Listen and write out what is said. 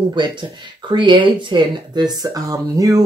With creating this new